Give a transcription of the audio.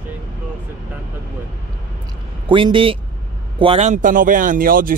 1972. Quindi 49 anni oggi.